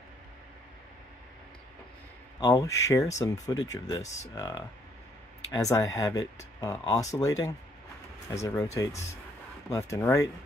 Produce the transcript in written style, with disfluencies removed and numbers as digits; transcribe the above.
I'll share some footage of this as I have it oscillating as it rotates left and right.